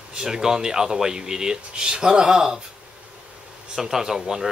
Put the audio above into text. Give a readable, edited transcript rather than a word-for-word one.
Should have gone the other way, you idiot. Shut up! Sometimes I wonder.